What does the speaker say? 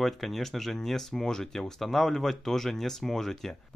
Конечно же, не сможете. Устанавливать тоже не сможете.